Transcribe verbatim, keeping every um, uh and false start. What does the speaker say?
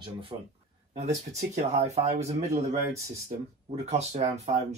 On the front. Now this particular hi-fi was a middle of the road system, would have cost around five hundred.